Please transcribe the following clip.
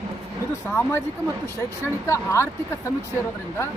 ಇದು ಸಾಮಾಜಿಕ ಮತ್ತು ಶೈಕ್ಷಣಿಕ ಆರ್ಥಿಕ ಸಮೀಕ್ಷೆ ಇರೋದ್ರಿಂದ.